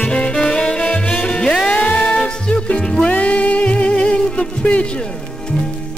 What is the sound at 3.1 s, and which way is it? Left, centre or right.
Music, left.